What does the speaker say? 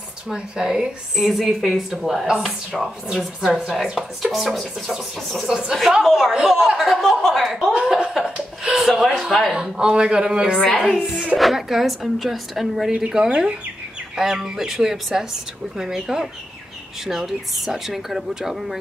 My face. Easy face to bless. Oh, stop. It was perfect. Stop, stop, stop, stop, stop, stop, stop, stop. More, more, more. So much fun. Oh my god, I'm obsessed. Ready? Alright guys, I'm dressed and ready to go. I am literally obsessed with my makeup. Chanel did such an incredible job. I'm wearing